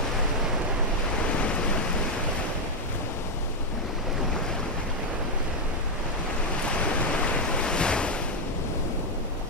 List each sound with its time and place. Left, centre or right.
1.4 s waves: centre
7.5 s waves: centre